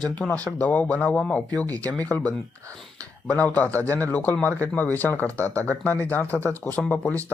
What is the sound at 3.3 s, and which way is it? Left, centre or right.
Speech, left.